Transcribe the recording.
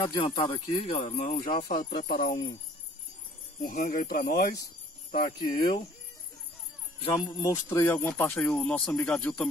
Adiantado aqui, galera, não já preparar um rango aí pra nós. Tá aqui eu. Já mostrei alguma parte aí, o nosso amigo Adil também.